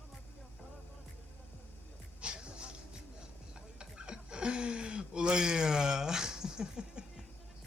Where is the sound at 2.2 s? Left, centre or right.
Right.